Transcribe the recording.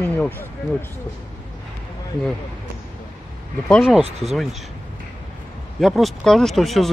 Имя, отчество. Да. Да, пожалуйста, звоните. Я просто покажу, что все.